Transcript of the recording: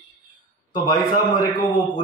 तो भाई साहब मेरे को वो।